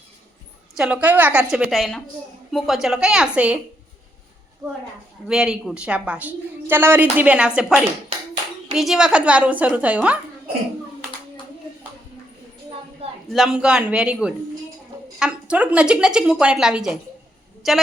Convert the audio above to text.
ચલો, કયો આકાર છે બેટા એનો? મૂકો. ચલો, કઈ આવશે? વેરી ગુડ, શાબાશ. ચલો, હવે રિદ્ધિબેન આવશે ફરી. બીજી વખત વારું શરૂ થયું. હા, લંબઘન. Very good. આમ થોડુંક નજીક નજીક મૂકવાનું એટલે આવી જાય. ચલો.